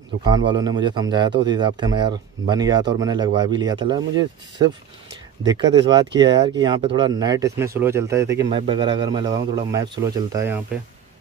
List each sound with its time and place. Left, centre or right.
0.2 s speech: centre